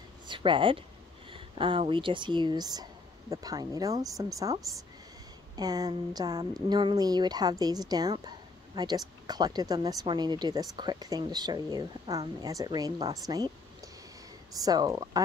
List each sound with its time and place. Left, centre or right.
0.3 s speech: right
13.3 s a sound: centre
14.6 s speech: centre